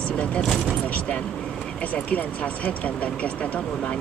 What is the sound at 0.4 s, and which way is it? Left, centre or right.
Speech, centre.